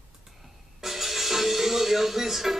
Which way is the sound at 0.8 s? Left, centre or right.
Centre.